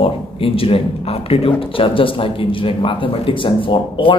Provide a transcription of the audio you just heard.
Engineering aptitude, just like engineering mathematics, and for all